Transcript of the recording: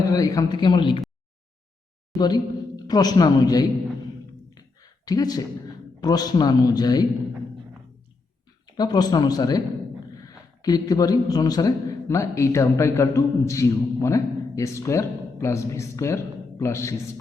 এখান থেকে আমরা লিখতে পারি প্রশ্নানুযায়ী, ঠিক আছে? প্রশ্নানুযায়ী বা প্রশ্নানুসারে কি লিখতে পারি? প্রশ্ন অনুসারে না, এই টার্মটা equal to zero, মানে a square plus b square plus c।